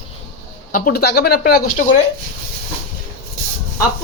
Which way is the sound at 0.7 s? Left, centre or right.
Left.